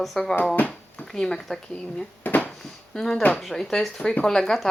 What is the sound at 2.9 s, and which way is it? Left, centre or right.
A child's voice, centre.